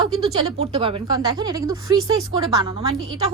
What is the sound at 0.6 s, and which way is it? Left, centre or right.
Speech, centre.